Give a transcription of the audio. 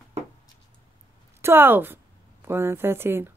12. Go on then, 13.